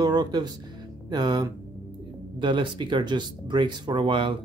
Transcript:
Lower octaves, the left speaker just breaks for a while.